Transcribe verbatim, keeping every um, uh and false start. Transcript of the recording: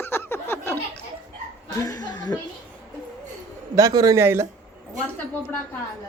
दाखव रोहिणी आईला. वरचा पोपडा का?